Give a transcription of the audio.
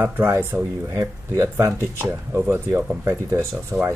Drive, so you have the advantage over your competitors. So I